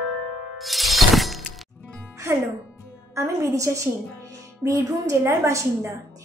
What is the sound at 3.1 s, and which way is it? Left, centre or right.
A woman's voice, right.